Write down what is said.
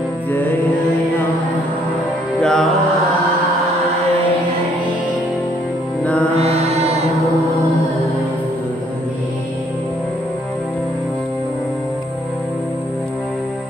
Jaya Narayani.